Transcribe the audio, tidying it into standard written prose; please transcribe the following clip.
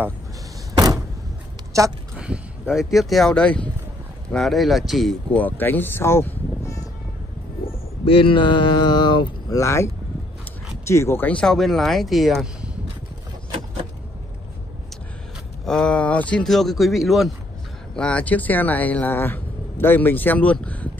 Chắc. Đây, tiếp theo đây là chỉ của cánh sau bên lái. Chỉ của cánh sau bên lái thì xin thưa cái quý vị luôn là chiếc xe này là đây mình xem luôn.